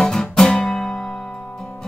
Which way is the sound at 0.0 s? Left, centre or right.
Centre.